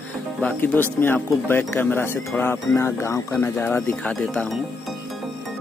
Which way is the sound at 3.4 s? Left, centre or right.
Left.